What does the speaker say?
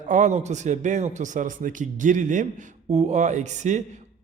A noktası ile B noktası arasındaki gerilim UA eksi